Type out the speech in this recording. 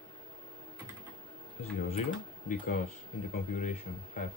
0, 0, because in the configuration have